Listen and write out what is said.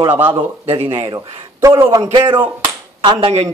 Lavado de dinero. Todos los banqueros andan en